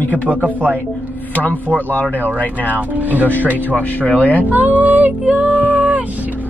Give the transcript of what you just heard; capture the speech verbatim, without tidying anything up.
We could book a flight from Fort Lauderdale right now and go straight to Australia. Oh my gosh.